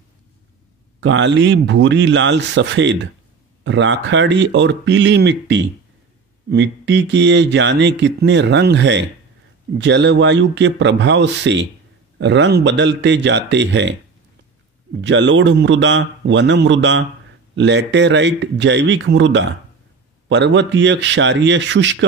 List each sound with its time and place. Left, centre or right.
1.0 s speech: right
15.0 s speech: right